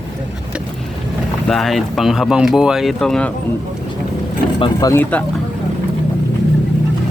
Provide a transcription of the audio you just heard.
Dahil panghabang buhay ito nga pagpangita.